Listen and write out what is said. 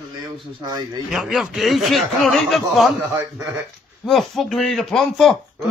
You have to eat it. Come on, eat the plant. What the fuck do we need a plant for?